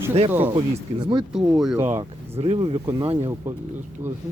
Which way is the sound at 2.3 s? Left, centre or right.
Right.